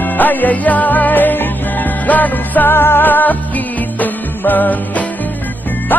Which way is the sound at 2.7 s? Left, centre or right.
Left.